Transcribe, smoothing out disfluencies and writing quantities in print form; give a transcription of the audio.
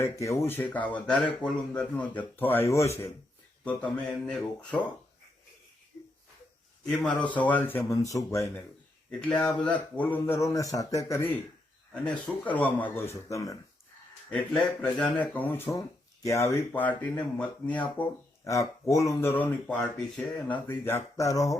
કેવું છે કે આ વધારે કોલ ઉંદરનો જથ્થો આવ્યો છે, તો તમે એમને રોકશો? એ મારો સવાલ છે મનસુખભાઈને. એટલે આ બધા કોલ ઉંદરોને સાથે કરી અને શું કરવા માંગો છો તમે? એટલે પ્રજાને કહું છું કે આવી પાર્ટીને મત નહીં આપો. આ કોલ ઉંદરોની પાર્ટી છે, એનાથી જાગતા રહો.